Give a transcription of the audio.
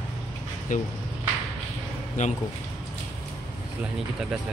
Tuh. Ngamku. Setelah ini kita gas.